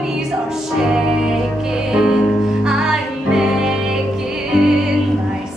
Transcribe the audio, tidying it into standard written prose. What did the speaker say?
Knees are shaking. I'm making my